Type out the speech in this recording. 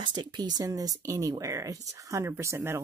Plastic piece in this anywhere. It's 100% metal.